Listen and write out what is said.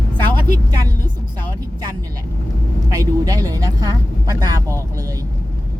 เสาร์อาทิตย์จันทร์หรือศุกร์เสาร์อาทิตย์จันทร์เนี่ยแหละ ไปดูได้เลยนะคะป้าตาบอกเลย